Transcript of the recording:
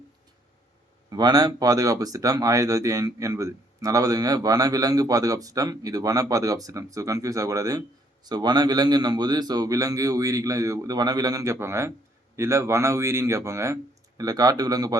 வன பாதுகாப்பு சட்டம் 1980. நல்லா பார்த்துக்கோங்க, வனவிலங்கு பாதுகாப்பு சட்டம், இது வன பாதுகாப்பு சட்டம். ஸோ கன்ஃபியூஸ் ஆகக்கூடாது. ஸோ வன விலங்குன்னும் போது ஸோ விலங்கு உயிரிக்கெலாம் இது வன விலங்குன்னு கேட்பாங்க, இல்லை வன உயிரின்னு கேட்பாங்க, இல்லை காட்டு விலங்கு.